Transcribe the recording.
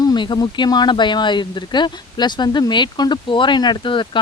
மிக முக்கியமான பயமாக இருந்திருக்கு. ப்ளஸ் வந்து மேற்கொண்டு போரை நடத்துவதற்கான.